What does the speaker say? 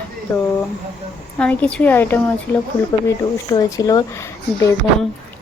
তো অনেক কিছুই আইটেম হয়েছিল, ফুলকপি রোস্ট হয়েছিল, বেগুন।